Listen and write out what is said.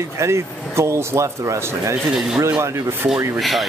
Any goals left in wrestling? Anything that you really want to do before you retire?